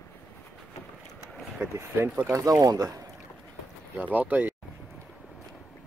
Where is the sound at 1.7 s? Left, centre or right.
Right.